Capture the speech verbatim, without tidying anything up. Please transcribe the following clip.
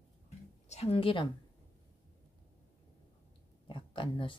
참기름 약간 넣습니다.